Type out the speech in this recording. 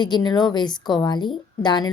గిన్నెలో వేసుకోవాలి. దానిలో.